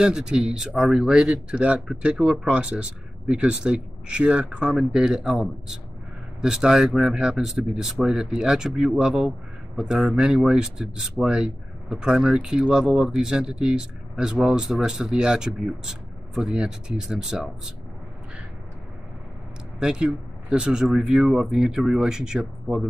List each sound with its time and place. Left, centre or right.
0.0 s speech: centre
19.8 s speech: centre